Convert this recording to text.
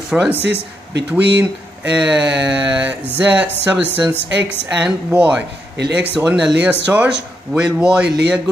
Differences between the substance X and Y. ال X قلنا اللي هي starch وال Y اللي هي.